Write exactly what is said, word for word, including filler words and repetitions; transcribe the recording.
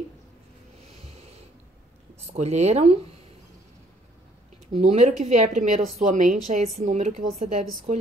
Escolheram? O número que vier primeiro à sua mente é esse número que você deve escolher.